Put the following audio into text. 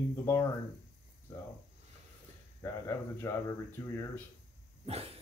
The barn. So, God, that was a job every 2 years.